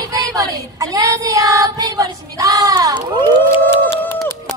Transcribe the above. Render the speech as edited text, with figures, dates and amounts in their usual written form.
Favorite! 안녕하세요, 페이버릿입니다.